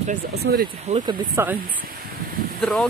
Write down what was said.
Смотрите, look at the signs.